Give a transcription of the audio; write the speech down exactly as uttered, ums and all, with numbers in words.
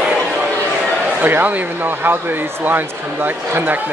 Okay, I don't even know how these lines connect, connect.